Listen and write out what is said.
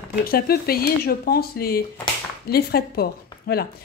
Ça peut payer, je pense, les frais de port. Voilà.